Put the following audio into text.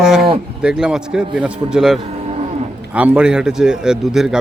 দেখলাম আজকে দিনাজপুর জেলার আমবাড়িহাটে যে দুধের।